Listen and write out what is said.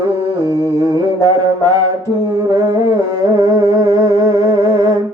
মদিনার মাটি রে।